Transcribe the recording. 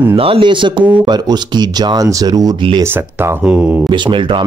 ना ले सकूं पर उसकी जान जरूर ले सकता हूं। बिस्मिल ड्रामे।